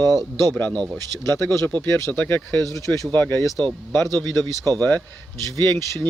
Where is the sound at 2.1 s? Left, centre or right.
Left.